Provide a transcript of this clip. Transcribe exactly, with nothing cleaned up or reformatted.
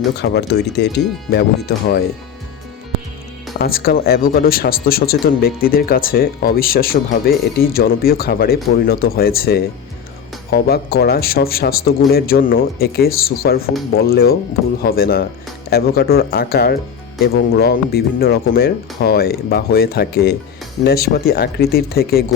খাবার তৈরিতে এটি ব্যবহৃত হয়। আজকাল অ্যাভোকাডো স্বাস্থ্য সচেতন ব্যক্তিদের কাছে অবিশ্বাস্যভাবে এটি জনপ্রিয় খাবারে পরিণত হয়েছে। অবাক করা সব স্বাস্থ্যগুণের জন্য একে সুপারফুড বললেও ভুল হবে না। অ্যাভোকাডোর আকার এবং রং বিভিন্ন রকমের হয় বা হয়ে থাকে। নাশপাতি আকৃতির থেকে।